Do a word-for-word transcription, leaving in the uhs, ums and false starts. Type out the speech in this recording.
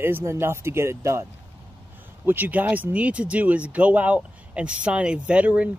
Isn't enough to get it done. What you guys need to do is go out and sign a veteran.